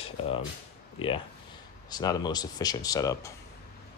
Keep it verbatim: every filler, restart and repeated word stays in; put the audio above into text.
Um, yeah, it's not the most efficient setup.